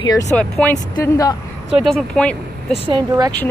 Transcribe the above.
Here, so it points did not, so it doesn't point the same direction.